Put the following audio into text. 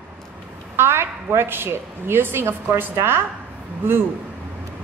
Art worksheet using, of course, the glue.